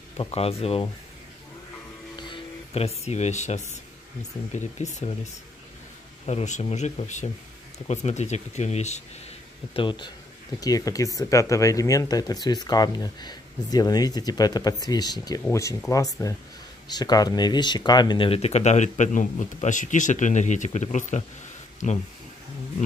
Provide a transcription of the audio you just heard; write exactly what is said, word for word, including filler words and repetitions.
Показывал. Красивые сейчас. Мы с ним переписывались. Хороший мужик вообще. Так вот, смотрите, какие он вещи. Это вот такие, как из пятого элемента. Это все из камня сделано. Видите, типа это подсвечники. Очень классные. Шикарные вещи, каменные. Говорит, ты когда, говорит, ну, вот ощутишь эту энергетику, ты просто, ну,